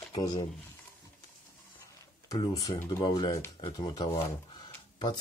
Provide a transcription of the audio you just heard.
Тоже плюсы добавляет этому товару. По